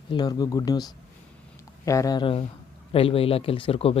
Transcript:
ಎಲ್ಲರಿಗೂ good news. ಯಾರ್ಯಾರು railway ಇಲಾಖೆಯಲ್ಲಿ ಸೇರ್ಕೋಬೇಕು.